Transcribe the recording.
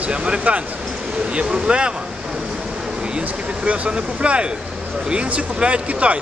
Американці. Є проблема. Українські підприємства не купляють. Українці купляють китайські.